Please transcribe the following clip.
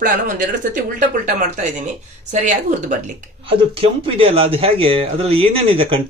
ಹಪ್ಪಳನ ಒಂದೆರಡು ಸತಿ ಉಲ್ಟಾ ಪುಲ್ಟಾ ಮಾಡ್ತಾ ಇದ್ದೀನಿ, ಸರಿಯಾಗಿ ಹುರಿದು ಬರ್ಲಿಕ್ಕೆ. ಅದು ಕೆಂಪು ಇದೆಯಲ್ಲ, ಅದು ಹೇಗೆ? ಅದರಲ್ಲಿ ಏನೇನಿದೆ?